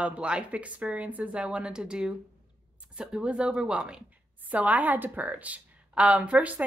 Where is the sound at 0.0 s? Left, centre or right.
Centre.